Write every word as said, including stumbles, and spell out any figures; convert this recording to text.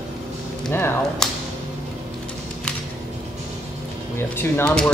Now, we have two non-working.